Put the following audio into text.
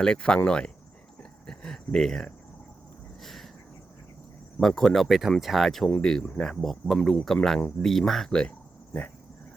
เล็กฟังหน่อย นี่ฮะ บางคนเอาไปทำชาชงดื่มนะบอกบำรุงกำลังดีมากเลยนะ